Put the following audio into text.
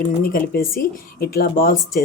అన్నీ కలిపేసి ఇట్లా బాల్స్.